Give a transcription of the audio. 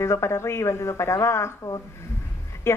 Dedo para arriba, el dedo para abajo. Y